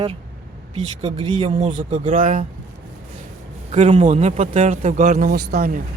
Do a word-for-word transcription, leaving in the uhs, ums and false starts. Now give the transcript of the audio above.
Пічка гріє, музика грає. Кермо не потерте, в гарному стані.